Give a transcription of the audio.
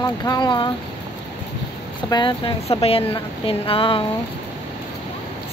Gala. Sabayan natin ang